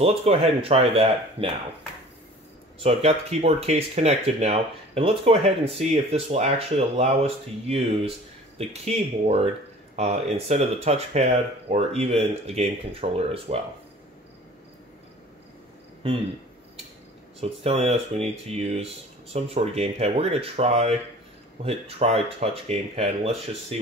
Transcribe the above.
So let's go ahead and try that now. So I've got the keyboard case connected now, and let's go ahead and see if this will actually allow us to use the keyboard instead of the touchpad or even a game controller as well. So it's telling us we need to use some sort of gamepad. We're going to try, we'll hit try touch gamepad, and let's just see.